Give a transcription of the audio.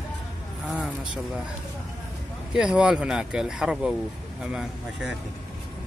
ما شاء الله. كيف أحوال هناك؟ الحرب أو أمان؟ مشاكل.